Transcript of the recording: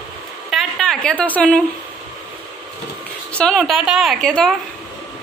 ટાટા કે તો સોનું, સોનું ટાટા કે તો.